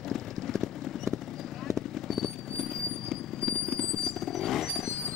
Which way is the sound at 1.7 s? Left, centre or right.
Right.